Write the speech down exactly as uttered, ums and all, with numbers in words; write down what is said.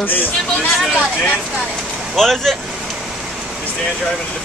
Is, is, uh, Dan? What is it? Is Dan driving a